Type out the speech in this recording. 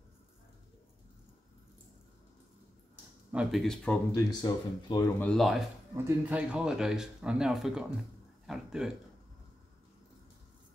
My biggest problem being self-employed all my life, I didn't take holidays. I've now forgotten how to do it.